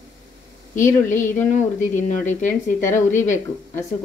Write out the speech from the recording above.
ಈರುಳ್ಳಿ ಇದನ್ನು ಹುರಿದಿದ್ದೀನಿ ನೋಡಿ ಫ್ರೆಂಡ್ಸ್. ಈ ಥರ ಹುರಿಬೇಕು ಹಸು.